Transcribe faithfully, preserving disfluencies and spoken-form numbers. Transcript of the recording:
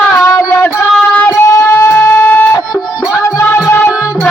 सारे.